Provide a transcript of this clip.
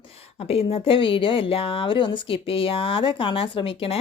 അപ്പോൾ ഇന്നത്തെ വീഡിയോ എല്ലാവരും ഒന്ന് സ്കിപ്പ് ചെയ്യാതെ കാണാൻ ശ്രമിക്കണേ.